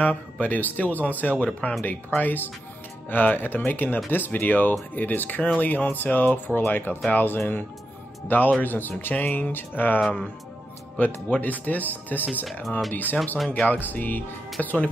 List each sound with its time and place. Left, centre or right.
0.0 s speech: left
10.0 s speech: centre